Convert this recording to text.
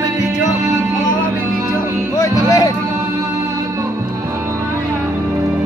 May video! Kawawa, may video! Hoy, tabi!